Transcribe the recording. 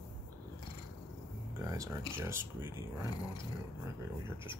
You guys are just greedy, right, Mojo? You're greedy. Oh, you're just